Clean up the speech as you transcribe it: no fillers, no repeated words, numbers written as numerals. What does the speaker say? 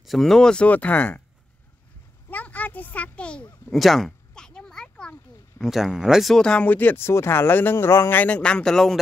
សំណួរសួរថា ខ្ញុំអត់ទៅសាប់គេ អញ្ចឹង ចាខ្ញុំអត់កងគេ អញ្ចឹងឥឡូវសួរថាមួយទៀតសួរថាឥឡូវហ្នឹងរាល់ថ្ងៃហ្នឹងដាំដលង។